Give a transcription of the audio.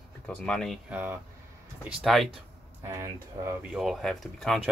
Because money is tight and we all have to be conscious.